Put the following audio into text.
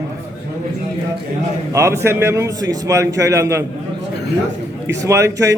Abi sen memnun musun İsmail'in çaylarından? İsmail'in çayından.